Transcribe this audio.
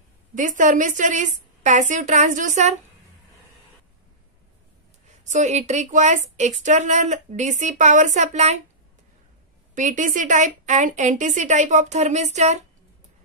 This thermistor is passive transducer. So it requires external DC power supply, PTC type and NTC type of thermistor.